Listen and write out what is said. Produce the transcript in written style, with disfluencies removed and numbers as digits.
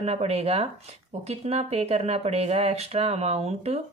पड़ेगा, वो कितना पे करना पड़ेगा एक्स्ट्रा अमाउंट।